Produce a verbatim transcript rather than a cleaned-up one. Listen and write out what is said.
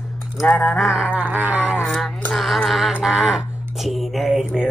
Na na na na na na na. Teenage Mutant.